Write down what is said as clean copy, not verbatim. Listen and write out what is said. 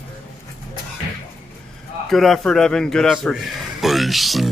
Good effort, Evan. Good effort.